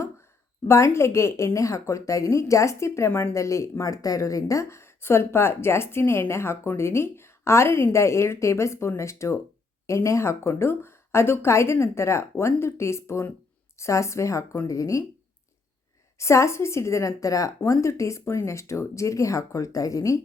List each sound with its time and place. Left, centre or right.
0.7 s speech: left
16.1 s speech: left
17.6 s speech: left